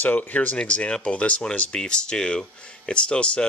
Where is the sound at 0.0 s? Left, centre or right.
Left.